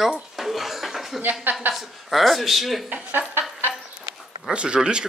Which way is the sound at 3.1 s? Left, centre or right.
Right.